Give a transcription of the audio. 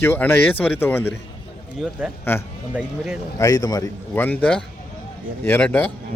ಅಣ್ಣ, ಏಸು ಮರಿ ತೊಗೊಂಬಂದಿರಿ? ಇವತ್ತ? ಹಾಂ. ಒಂದು ಐದು ಮರಿ ಅದಾವ. ಐದು ಮರಿ. ಒಂದು, ಎರಡು.